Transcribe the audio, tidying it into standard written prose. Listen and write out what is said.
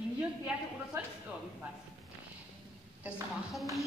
Nierenwerte oder sonst irgendwas. Das machen wir.